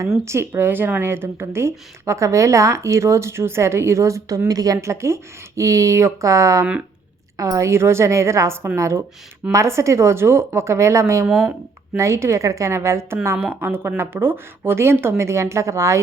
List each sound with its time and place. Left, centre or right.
0.3 s speech: right
4.4 s a woman's voice: right
4.8 s a woman's voice: right
7.7 s speech: right
13.5 s speech: right
15.2 s speech: right